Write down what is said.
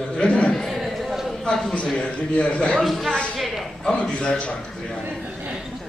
Öyle değil mi? Aklımıza geldi bir yerden. Ama güzel şarkıdır yani.